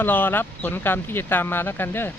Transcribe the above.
รอรับผลกรรมที่จะตามมาแล้วกันเด้อ